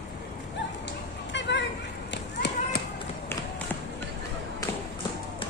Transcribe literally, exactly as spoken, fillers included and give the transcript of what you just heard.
Hi, Bird.